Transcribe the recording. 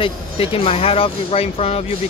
Taking my hat off right in front of you.